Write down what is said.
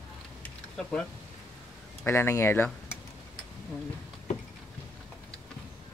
Sarap ba? Wala nang yelo?